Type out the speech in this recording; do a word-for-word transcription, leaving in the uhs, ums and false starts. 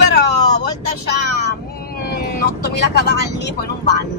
Però volta c'ha mm, ottomila cavalli, poi non vanno.